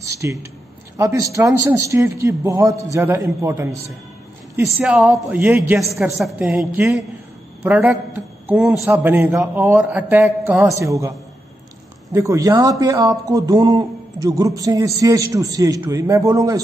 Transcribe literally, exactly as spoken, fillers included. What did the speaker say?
state. अब इस transition state की बहुत ज़्यादा इंपॉर्टेंस है। इससे आप ये गेस कर सकते हैं कि प्रोडक्ट कौन सा बनेगा और अटैक कहाँ से होगा। देखो, यहाँ पे आपको दोनों जो ग्रुप्स हैं, ये C H two C H two है। मैं बोलूँगा।